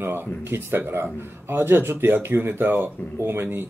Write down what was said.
のは聞いてたから、あ、じゃあちょっと野球ネタを多めに。